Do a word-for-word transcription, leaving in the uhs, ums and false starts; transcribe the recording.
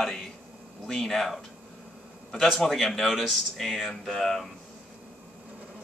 Lean out. But that's one thing I've noticed, and um,